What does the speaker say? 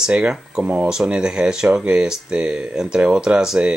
Sega, como Sonic the Hedgehog, entre otras.